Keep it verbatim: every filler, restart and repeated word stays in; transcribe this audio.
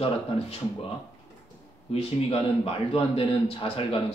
알았다는 점과 의심이 가는 말도 안 되는 자살 가능성.